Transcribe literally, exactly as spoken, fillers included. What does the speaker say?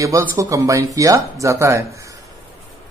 को कंबाइन किया जाता है।